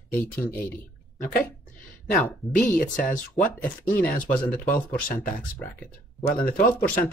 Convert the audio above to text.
1880. Okay? Now, B, it says, what if Enaz was in the 12% tax bracket? Well, in the 12%